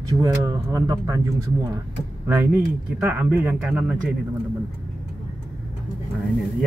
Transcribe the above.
Jual Lentok Tanjung semua. Nah, ini kita ambil yang kanan aja ini teman-teman. Nah, ini ya.